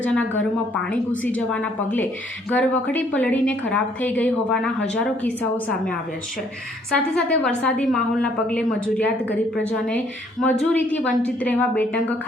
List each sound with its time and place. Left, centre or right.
0.0 s a woman's voice: centre
6.9 s a woman's voice: centre